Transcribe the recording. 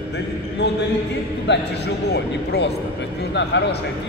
Но долететь туда тяжело, непросто. То есть нужна хорошая